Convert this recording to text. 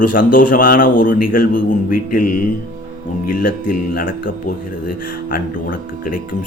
ஒரு சந்தோஷமான ஒரு நிகழ்வு உன் வீட்டில், உன் இல்லத்தில் நடக்கப் போகிறது. அன்று உனக்கு கிடைக்கும்.